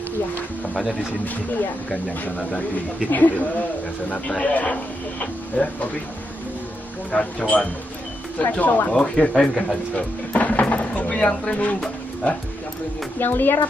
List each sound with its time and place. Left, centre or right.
2.2 s speech: left
7.1 s speech: left
8.4 s speech: left
8.9 s speech: left
9.9 s speech: left
13.2 s speech: left